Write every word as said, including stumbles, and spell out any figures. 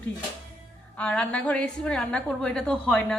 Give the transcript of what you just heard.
আর রান্নাঘরে এসে মানে রান্না করবো এটা তো হয় না।